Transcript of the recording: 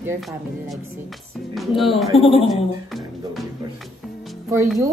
Your family likes sweets. No. I'm the only person. For you?